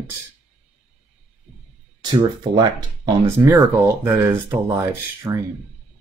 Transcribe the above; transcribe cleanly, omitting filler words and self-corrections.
To reflect on this miracle that is the live stream.